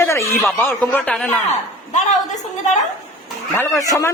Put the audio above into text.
দাঁড়া, ই বাবা, ওরকম করে টানে না। দাঁড়া, ওদের সঙ্গে দাঁড়া। ভালো করে সমান।